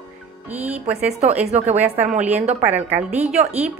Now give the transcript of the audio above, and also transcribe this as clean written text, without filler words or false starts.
Y pues esto es lo que voy a estar moliendo para el caldillo. Y